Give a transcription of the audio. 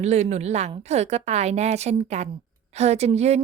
ลือหนุนหลัง เธอก็ตายแน่เช่นกัน เธอจึงยื่น